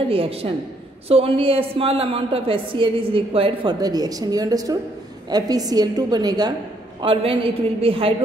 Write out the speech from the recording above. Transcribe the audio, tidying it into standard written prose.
Reaction. So only a small amount of HCl is required for the reaction. You understood? FeCl2 banega, or when it will be